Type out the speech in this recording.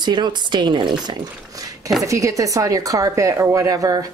So you don't stain anything. Because if you get this on your carpet or whatever,